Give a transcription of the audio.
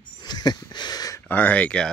All right, guys.